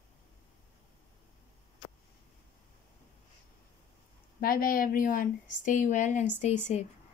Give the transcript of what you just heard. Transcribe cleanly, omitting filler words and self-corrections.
Bye bye everyone. Stay well and stay safe.